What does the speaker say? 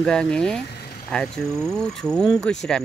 건강에 아주 좋은 것이랍니다.